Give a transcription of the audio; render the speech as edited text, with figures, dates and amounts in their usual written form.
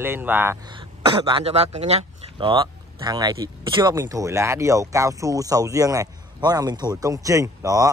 Lên và bán cho bác các nhá. Đó, thằng này thì trước bác mình thổi lá điều, cao su, sầu riêng này, hoặc là mình thổi công trình. Đó.